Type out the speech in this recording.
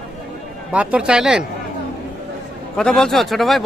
72 চাইলেন, কত বলছো ছোট ভাই?